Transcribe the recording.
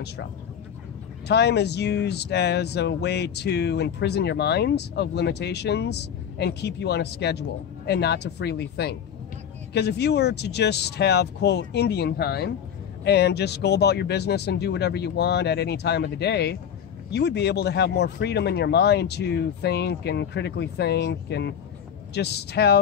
Construct. Time is used as a way to imprison your mind of limitations and keep you on a schedule and not to freely think. Because if you were to just have, quote, Indian time and just go about your business and do whatever you want at any time of the day, you would be able to have more freedom in your mind to think and critically think and just